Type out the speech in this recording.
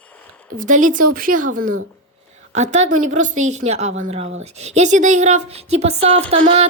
Вдали це вообще говно. А так мені просто їхня ава нравилась. Я всегда играв типа с автоматом.